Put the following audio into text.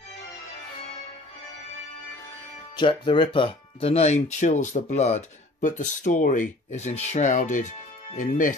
Jack the Ripper, the name chills the blood, but the story is enshrouded in myth.